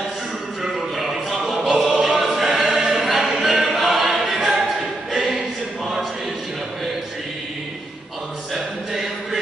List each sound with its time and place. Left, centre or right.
0.7 s music: centre
1.5 s choir: centre
2.2 s choir: centre
2.8 s choir: right
3.1 s choir: centre
3.4 s choir: right
3.7 s choir: centre